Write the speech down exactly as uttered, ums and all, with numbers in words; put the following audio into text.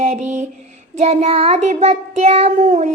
ജനാധിപത്യ മൂല്യ.